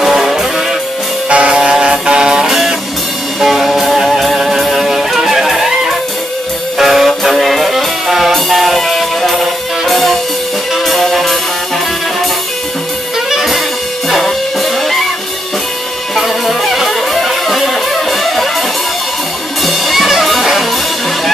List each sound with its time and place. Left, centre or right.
0.0 s music: centre
1.3 s music: right; by 11.1 s centre
13.3 s music: centre
14.0 s music: centre
16.2 s music: centre
19.6 s music: centre